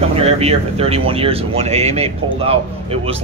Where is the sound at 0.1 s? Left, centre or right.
Centre.